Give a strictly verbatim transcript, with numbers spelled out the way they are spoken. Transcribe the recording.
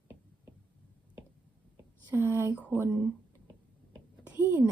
ชายคน ที่